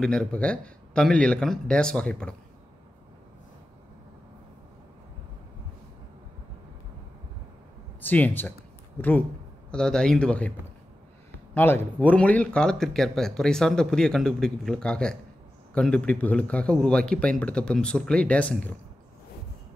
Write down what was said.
நிரப்புக. தமிழ் இலக்கணம் டேஸ் வகைப்படும். C answer ரூ, அதாவது 5 வகைப்படும். நாலாவது, ஒரு மொழியில் காலத்திற்கேற்ப துறை சார்ந்த புதிய கண்டுபிடிப்புகளுக்காக உருவாக்கி பயன்படுத்தப்படும் சொற்களை டேஸ் என்கிறோம்.